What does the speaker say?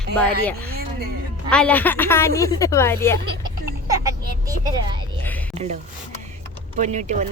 ഭാര്യ അല്ല, അനിയന്റെ ഭാര്യ. ഉണ്ടോ പൊന്നൂട്ടി വന്ന്.